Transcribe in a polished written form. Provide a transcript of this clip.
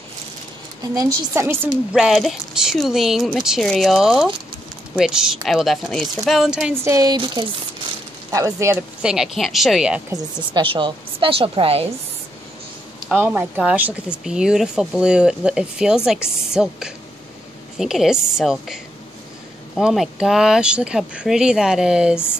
And then she sent me some red tooling material, which I will definitely use for Valentine's Day because that was the other thing I can't show you because it's a special, special prize. Oh my gosh, look at this beautiful blue. It feels like silk. I think it is silk. Oh my gosh, look how pretty that is.